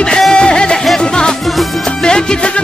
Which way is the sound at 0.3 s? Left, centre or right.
Centre.